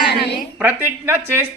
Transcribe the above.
ప్రతిజ్ఞ.